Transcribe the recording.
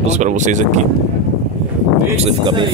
Para vocês aqui. Pra você ficar bem.